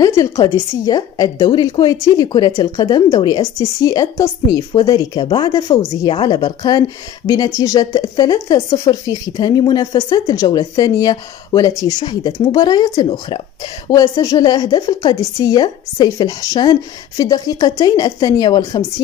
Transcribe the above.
نادي القادسية الدوري الكويتي لكرة القدم دوري STC التصنيف، وذلك بعد فوزه على برقان بنتيجة 3-0 في ختام منافسات الجولة الثانية والتي شهدت مباريات أخرى. وسجل أهداف القادسية سيف الحشان في الدقيقتين 52.